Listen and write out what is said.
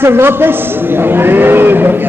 Lopes.